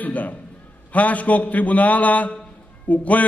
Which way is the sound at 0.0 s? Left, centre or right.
Left.